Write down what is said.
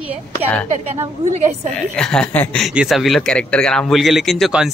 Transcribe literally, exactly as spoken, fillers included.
Character का नाम भूल गए सभी। ये सभी लोग कैरेक्टर का नाम भूल गए, लेकिन जो।